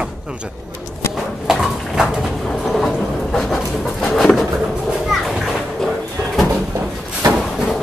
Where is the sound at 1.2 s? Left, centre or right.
Centre.